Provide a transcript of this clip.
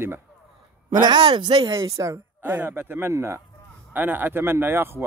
ما أنا عارف زيها يساوي. أنا أتمنى يا اخوان.